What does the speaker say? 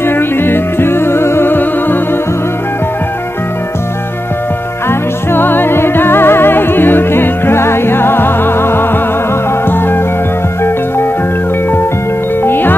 Me to do. I'm sure that you can cry out.